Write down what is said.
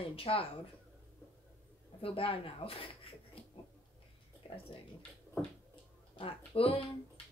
Child. I feel bad now. Guessing. Alright, boom.